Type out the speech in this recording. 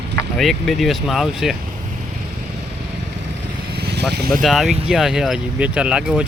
હવે એક બે દિવસમાં આવશે. બાકી બધા આવી ગયા છે, હજી બે ચાર લાગે.